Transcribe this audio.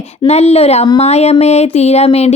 നല്ലൊരു അമ്മായിയമ്മയായി തീരാൻ വേണ്ടി.